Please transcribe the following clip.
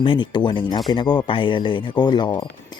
แมนอีกตัวหนึ่งนะโอเคนะก็ไปเลยนะก็รอ